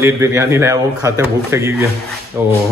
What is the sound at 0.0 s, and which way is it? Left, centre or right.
Speech, centre.